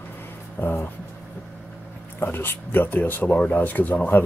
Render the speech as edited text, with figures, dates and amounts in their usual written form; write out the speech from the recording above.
I just got the SLR dies because I don't have